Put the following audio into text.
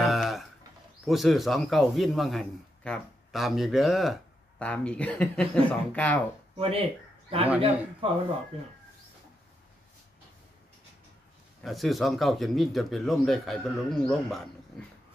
ผู้ซื้อ 29 วินว่าหั่น ครับ ตามอีกเด้อ ตามอีก 29 วันนี้ตามอีกแล้ว พ่อมันบอกพี่น้อง ซื้อ 29 จนวินจนเป็นลมได้ไข้เป็นลงโรงพยาบาล